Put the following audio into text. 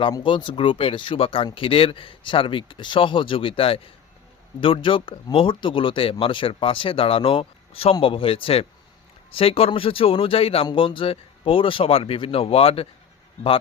রামগঞ্জ গ্রুপের শুভাকাঙ্ক্ষীদের সার্বিক সহযোগিতায় দুর্যোগ মুহূর্তগুলোতে মানুষের পাশে দাঁড়ানো সম্ভব হয়েছে। সেই কর্মসূচি অনুযায়ী রামগঞ্জ পৌরসভার বিভিন্ন ওয়ার্ড,